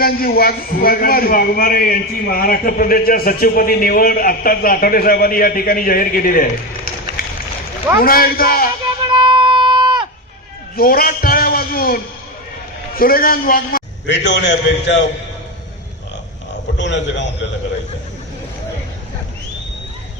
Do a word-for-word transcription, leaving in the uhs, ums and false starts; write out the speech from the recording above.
वाघ सूर्यकांत वाघमारे. वाघमारे यांची महाराष्ट्र प्रदेशच्या सचिवपदी निवड आत्ताच आठवले साहेबांनी या ठिकाणी जाहीर केलेली आहे. पुन्हा एकदा जोरात टाळ्या वाजवून सूर्यकांत वाघमारे. पेटवण्यापेक्षा आपटवण्याचं काम आपल्याला करायचं आहे.